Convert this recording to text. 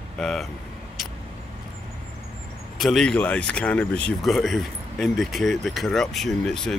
To legalise cannabis, you've got to indicate the corruption that's in